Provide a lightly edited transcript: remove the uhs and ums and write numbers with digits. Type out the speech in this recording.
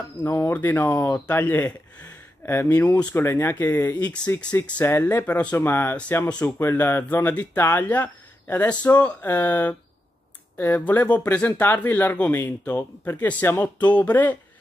Non ordino taglie minuscole, neanche XXXL, però insomma siamo su quella zona di taglia. E adesso volevo presentarvi l'argomento, perché siamo a ottobre.